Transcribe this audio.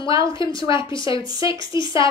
Welcome to episode 67.